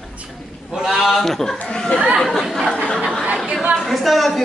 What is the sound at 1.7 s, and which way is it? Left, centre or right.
Speech, left.